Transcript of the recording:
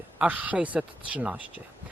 Aż 613.